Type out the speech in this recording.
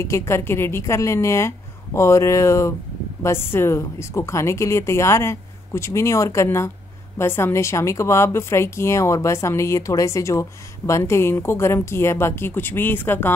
एक एक करके रेडी कर लेने हैं और बस इसको खाने के लिए तैयार हैं। कुछ भी नहीं और करना, बस हमने शामी कबाब फ्राई किए हैं और बस हमने ये थोड़े से जो बन थे इनको गर्म किया है, बाकी कुछ भी इसका काम।